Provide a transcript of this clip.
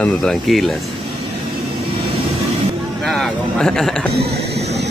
Tranquilas.